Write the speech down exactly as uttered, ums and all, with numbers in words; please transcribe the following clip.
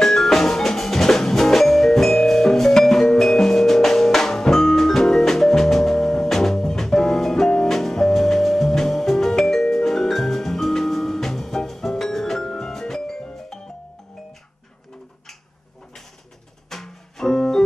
(no speech)